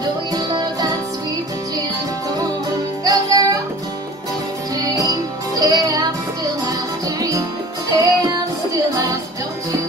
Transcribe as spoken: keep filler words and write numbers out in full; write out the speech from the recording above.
Know you love that sweet Virginia corn. Go girl, Jane, stay out the still house, Jane, stay out the still house. Don't you?